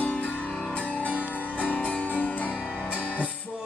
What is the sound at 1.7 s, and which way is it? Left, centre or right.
Music, left.